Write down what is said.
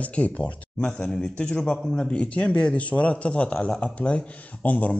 ال keyboard. مثلا للتجربة قمنا بإتيان بهذه الصورة، تضغط على apply، انظر.